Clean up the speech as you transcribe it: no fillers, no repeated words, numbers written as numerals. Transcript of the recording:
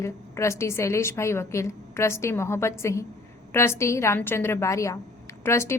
Trustee Shaileshbhai Vakil, trustee Mohabbatsinh, trustee Ramchandra Bariya, trustee.